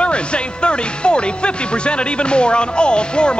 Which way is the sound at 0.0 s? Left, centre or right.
Left.